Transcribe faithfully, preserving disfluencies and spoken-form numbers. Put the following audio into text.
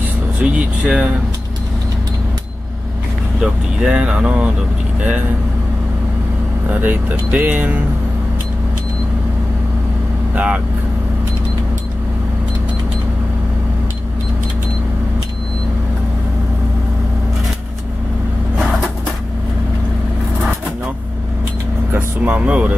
Číslo řidiče. Dobrý den, ano, dobrý den. Zadejte PIN. Tak. No, kasu máme.